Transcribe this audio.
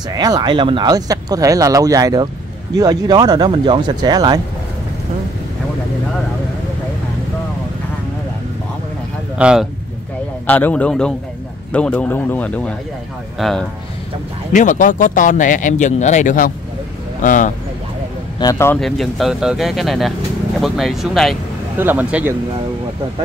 Sẽ lại là mình ở chắc có thể là lâu dài được. Dưới ở dưới đó rồi đó mình dọn sạch sẽ lại. Ừ. Em có định gì đó rồi, có thể mà có khả năng đó là mình bỏ cái này hết luôn. Dùng cây ở đây. À đúng rồi, đúng rồi, đúng rồi. Nếu mà có ton này em dừng ở đây được không? Nè ton thì em dừng từ từ cái này nè, cái bực này xuống đây, tức là mình sẽ dừng tới.